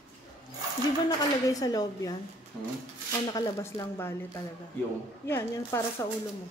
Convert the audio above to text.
Di ba nakalagay sa loob yan? Hmm? O nakalabas lang bale talaga? Yung? Yan para sa ulo mo.